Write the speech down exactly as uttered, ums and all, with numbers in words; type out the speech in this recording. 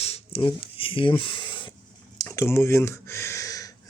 І тому він.